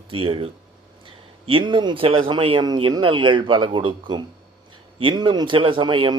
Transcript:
7. இன்னும் சில சமயம் இன்னல்கள் பல கொடுக்கும். இன்னும் சில சமயம்.